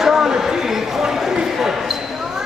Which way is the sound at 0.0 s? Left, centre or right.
Centre.